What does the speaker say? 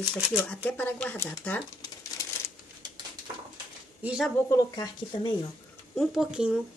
Isso aqui, ó, até para guardar, tá? E já vou colocar aqui também, ó, um pouquinho.